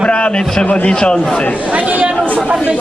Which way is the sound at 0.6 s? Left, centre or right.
Left.